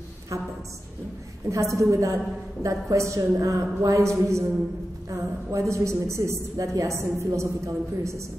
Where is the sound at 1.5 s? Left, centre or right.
Right.